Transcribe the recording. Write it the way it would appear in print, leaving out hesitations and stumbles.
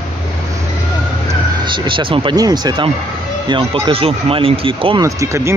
Сейчас мы поднимемся, и там я вам покажу маленькие комнатки, кабинки.